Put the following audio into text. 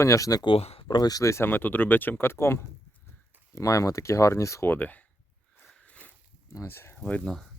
Соняшнику пройшлися ми тут рубячим катком і маємо такі гарні сходи. Ось видно.